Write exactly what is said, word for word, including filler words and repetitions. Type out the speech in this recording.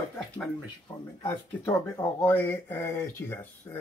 حتما می‌شه فهمین. از کتاب آقای چیز است.